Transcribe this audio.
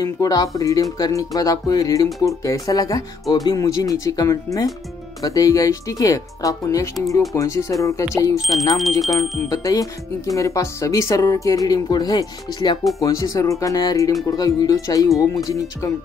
Code आप redeem करने के बाद आपको ये रिडीम कोड कैसा लगा वो भी मुझे नीचे कमेंट में बताइएगा, ठीक है। और आपको नेक्स्ट वीडियो कौन से सर्वर का चाहिए उसका नाम मुझे कमेंट में बताइए, क्योंकि मेरे पास सभी सर्वर के रिडीम कोड है, इसलिए आपको कौन से सर्वर का नया रिडीम कोड का वीडियो चाहिए वो मुझे नीचे कमेंट।